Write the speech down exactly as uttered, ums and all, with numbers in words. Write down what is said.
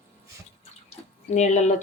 నీళ్ళల్లో.